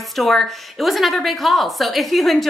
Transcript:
store. It was another big haul. So if you enjoyed